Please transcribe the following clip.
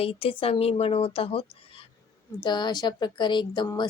इथेच आम्ही बनवत आहोत. तर अशा प्रकारे एकदम मस्त.